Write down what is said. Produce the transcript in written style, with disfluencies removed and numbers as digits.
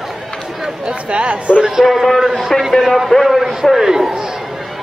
That's fast. But it's still Martin Speakman of Boiling Springs.